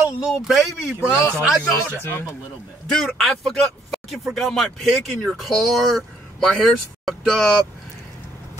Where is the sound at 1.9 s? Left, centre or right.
Left.